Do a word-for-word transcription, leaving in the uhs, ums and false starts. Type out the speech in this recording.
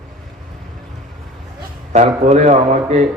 তারপরে আমাকে।